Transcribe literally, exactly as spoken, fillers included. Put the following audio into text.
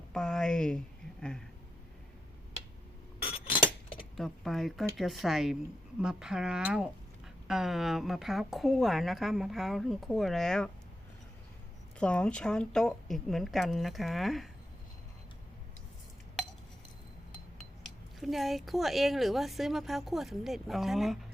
ไป อ่ะ ต่อไปก็จะใส่มะพร้าว อ่ามะพร้าวคั่วนะคะมะพร้าวที่คั่วแล้ว สองช้อนโต๊ะอีกเหมือนกันนะคะ คุณยายคั่วเองหรือว่าซื้อมะพร้าวคั่วสำเร็จมา อ๋อ คะนะ